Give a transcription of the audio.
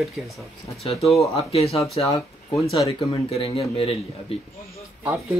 के हिसाब से। अच्छा, तो आपके हिसाब से आप कौन सा रिकमेंड करेंगे मेरे लिए अभी? आपके?